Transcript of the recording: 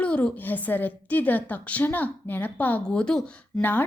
ಹೆಸರೆತ್ತಿದ ತಕ್ಷಣ ನೆನಪಾಗುವುದು.